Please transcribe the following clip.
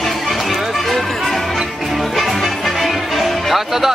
Daar staat dat.